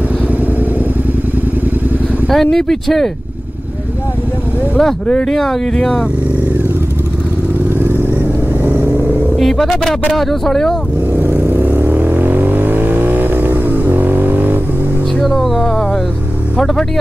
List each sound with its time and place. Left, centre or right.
2.3 s speech: centre
4.7 s speech: centre
7.8 s vehicle: right
9.4 s speech: centre
11.1 s vehicle: right
15.2 s music: centre
16.5 s speech: centre